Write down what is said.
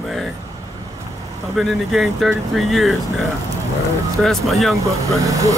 Man. I've been in the game 33 years now. Right. So that's my young buck running.